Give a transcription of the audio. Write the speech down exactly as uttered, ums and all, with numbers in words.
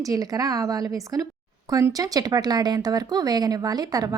జీలకర్ర, ఆవాలు వేసుకొని కొంచెం చిటపటలాడేంత వరకు వేగనివ్వాలి. తర్వాత.